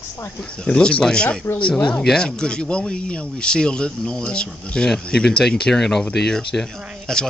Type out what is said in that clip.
It looks like up really well. Yeah. It's in good, well, we sealed it and all that sort of stuff. Yeah, you've been taking care of it over the years. Yeah. Right. That's why.